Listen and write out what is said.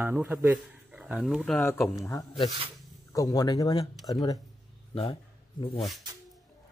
Nút HB, nút cổng đây, cổng nguồn đây nhé bác nhé, ấn vào đây. Đấy, nút nguồn.